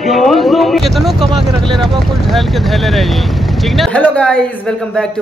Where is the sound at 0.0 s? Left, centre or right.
Centre.